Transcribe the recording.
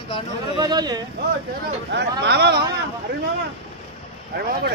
మామ.